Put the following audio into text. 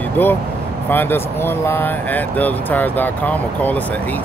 Your door. Find us online at dubsandtires.com or call us at 8.